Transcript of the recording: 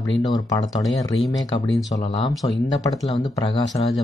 அப்படின்ற ஒரு படத்தோடைய ரீமேக் அப்படின்னு சொல்லலாம். ஸோ இந்த படத்தில் வந்து பிரகாஷ்ராஜ்.